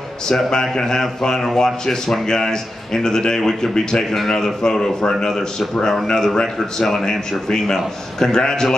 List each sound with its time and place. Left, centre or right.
0.5 s a man's voice: centre